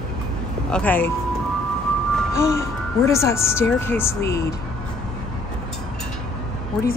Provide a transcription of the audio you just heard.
Okay. Where does that staircase lead? Where do you